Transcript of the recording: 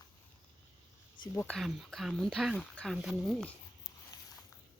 สิบ่ข้ามหนทาง ข้ามถนนอีก